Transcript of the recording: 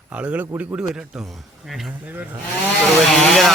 ആളുകൾ കൂടി കൂടി വരും കേട്ടോ. ഒരു വലിയ.